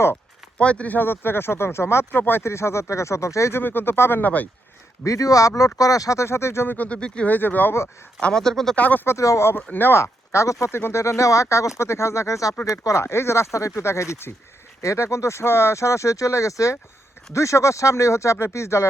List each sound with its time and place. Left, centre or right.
0.6 s speech: left
0.9 s speech: left
2.4 s speech: left
3.5 s speech: left
4.2 s speech: left
5.0 s speech: left
6.7 s speech: left
7.3 s speech: left
8.2 s speech: centre
8.7 s speech: left
9.0 s speech: left
9.6 s speech: left
10.0 s speech: left